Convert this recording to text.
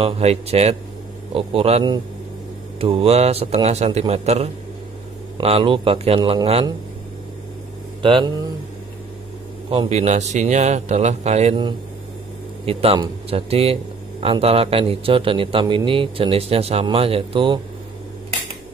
Hijet ukuran 2,5 cm, lalu bagian lengan dan kombinasinya adalah kain hitam. Jadi antara kain hijau dan hitam ini jenisnya sama, yaitu.